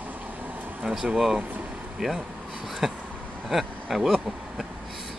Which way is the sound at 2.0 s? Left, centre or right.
Centre.